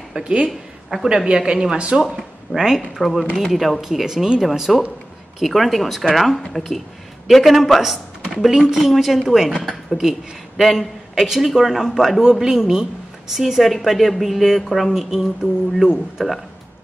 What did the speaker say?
Okay, aku dah biarkan dia masuk. Right, probably dia dah okay kat sini, dah masuk. Okay, korang tengok sekarang. Okay, dia akan nampak blinking macam tu kan. Okay, dan actually korang nampak dua blink ni since daripada bila korang punya ink tu low, betul tak?